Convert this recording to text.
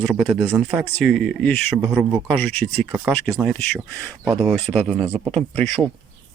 Зробити дезінфекцію і щоб, грубо кажучи, ці какашки, знаєте що, падали сюди донизу. Потім прийшов.